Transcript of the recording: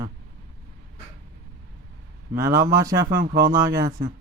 Merhaba şefim, kolay gelsin.